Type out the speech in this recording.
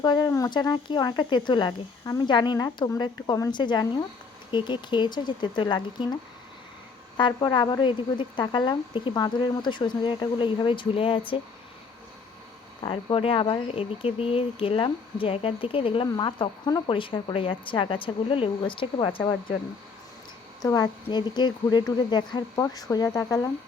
গজার মোচা নাকি অনেকটা তেতো লাগে, আমি জানি না, তোমরা একটু কমেন্টসে জানিও কে কে খেয়েছো যে তেতো লাগে কি না। তারপর আবারও এদিক ওদিক তাকালাম, দেখি বাঁদরের মতো সজনে ডাঁটাগুলো এইভাবে ঝুলে আছে। তারপরে আবার এদিকে দিয়ে গেলাম জায়গার দিকে, দেখলাম মা তখনও পরিষ্কার করে যাচ্ছে আগাছাগুলো লেবু গাছটাকে বাঁচাবার জন্য। তো এদিকে ঘুরে টুরে দেখার পর সোজা তাকালাম।